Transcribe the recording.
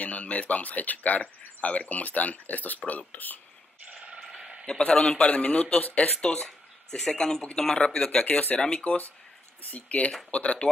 En un mes vamos a checar a ver cómo están estos productos. Ya pasaron un par de minutos. Estos se secan un poquito más rápido que aquellos cerámicos. Así que otra toalla.